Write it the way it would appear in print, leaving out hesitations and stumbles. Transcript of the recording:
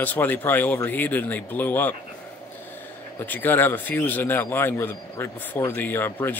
That's why they probably overheated and they blew up. But you got to have a fuse in that line where right before the bridge.